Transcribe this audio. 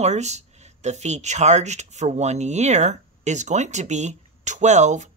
The fee charged for 1 year is going to be